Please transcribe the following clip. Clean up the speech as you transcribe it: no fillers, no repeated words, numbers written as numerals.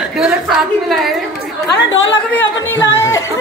ढोलक साथ में लाए। अरे ढोलक भी अपनी लाए।